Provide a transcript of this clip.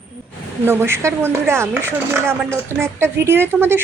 নমস্কার বন্ধুরা, আমি শর্মিলা। আমার নতুন একটা ভিডিওয়ে তোমাদের।